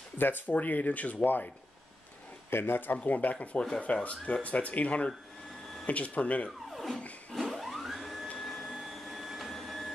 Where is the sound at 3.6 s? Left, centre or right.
Left.